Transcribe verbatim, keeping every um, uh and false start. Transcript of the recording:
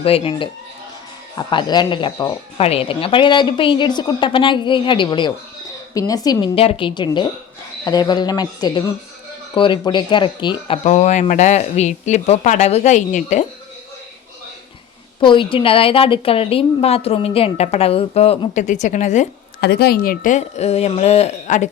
വരുന്നുണ്ട്. അപ്പം അത് വേണ്ടല്ലോ. അപ്പോൾ പഴയതെങ്ങ പഴയതായിട്ട് പെയിൻറ് അടിച്ച് കുട്ടപ്പനാക്കി കഴിഞ്ഞാൽ അടിപൊളിയാവും. പിന്നെ സിമെൻറ്റ് ഇറക്കിയിട്ടുണ്ട്. അതേപോലെ തന്നെ മെറ്റലും കോറിപ്പൊടിയൊക്കെ ഇറക്കി. അപ്പോൾ നമ്മുടെ വീട്ടിലിപ്പോൾ പടവ് കഴിഞ്ഞിട്ട് പോയിട്ടുണ്ട്. അതായത് അടുക്കളയുടെയും ബാത്റൂമിന്റെയും ഉണ്ട് പടവ് ഇപ്പോൾ മുറ്റത്തിച്ചേക്കണത്. അത് കഴിഞ്ഞിട്ട് നമ്മൾ അടു.